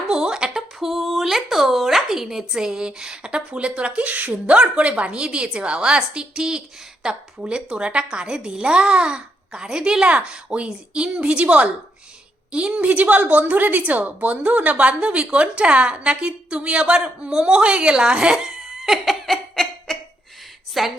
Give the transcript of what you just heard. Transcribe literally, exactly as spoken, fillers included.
একটা ফুলের তোড়া কিনেছে, একটা ফুলের তোড়া কি সুন্দর করে বানিয়ে দিয়েছে বাবা, ঠিক ঠিক। তা ফুলের তোড়াটা কারে দিলা, কারে দিলা? ওই ইনভিজিবল ইনভিজিবল বন্ধুরে দিছ? বন্ধু না বান্ধবী কোনটা? নাকি তুমি আবার মোমো হয়ে গেলা? স্যান্ডেল।